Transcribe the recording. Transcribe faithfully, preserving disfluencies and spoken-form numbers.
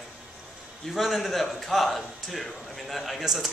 You run into that with cod too. I mean, that, I guess that's.